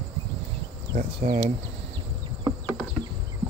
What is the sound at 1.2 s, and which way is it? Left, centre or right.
Speech, right.